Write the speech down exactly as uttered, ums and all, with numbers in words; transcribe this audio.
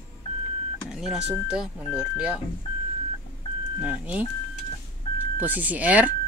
Nah, ini langsung ke mundur dia. Nah, ini posisi R.